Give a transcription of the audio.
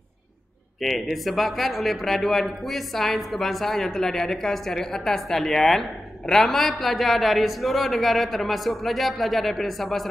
Okey, disebabkan oleh peraduan kuiz sains kebangsaan yang telah diadakan secara atas talian, ramai pelajar dari seluruh negara termasuk pelajar-pelajar daripada Sabah.